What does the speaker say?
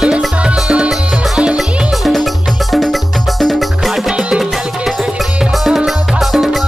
घाटी ले चल के।